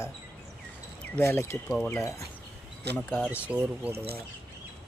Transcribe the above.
வேலைக்கு போகலை, உனக்கு யார் சோறு போடுவா?